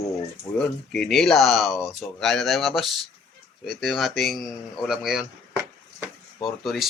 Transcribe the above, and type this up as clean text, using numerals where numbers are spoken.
Yun, kinilaw. So, kakain na tayo, mga boss. So, ito yung ating ulam ngayon. For today's